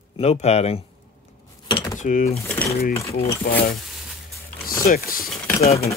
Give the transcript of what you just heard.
No padding. 2, 3, 4, 5, 6, 7,